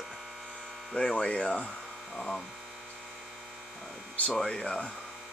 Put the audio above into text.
But anyway, so I.